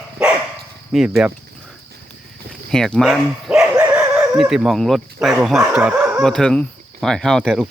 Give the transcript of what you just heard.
มีแบบแหกมาน มีแต่หม่องรถไปบ่ฮอดจอดบ่ถึง ห้อยเฮาแท้ลูก